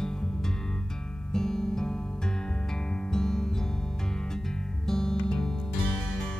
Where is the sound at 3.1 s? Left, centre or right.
Centre.